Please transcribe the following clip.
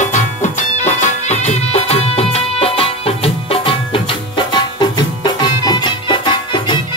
(no speech)